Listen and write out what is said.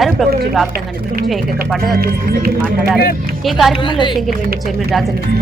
ప్రపంచ వ్యాప్తంగా నిర్వహించే ఏకైక పండుగ క్రిస్మస్ అని మాట్లాడారు. ఈ కార్యక్రమంలో single window chairman Rajanna.